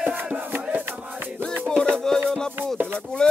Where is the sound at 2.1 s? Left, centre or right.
Centre.